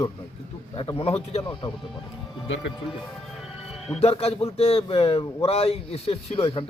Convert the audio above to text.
নয়, কিন্তু একটা মনে হচ্ছে যেন একটা হতে পারে। উদ্ধার কাজ চলছে? উদ্ধার কাজ বলতে ওরাই এসেছিল এখানটা।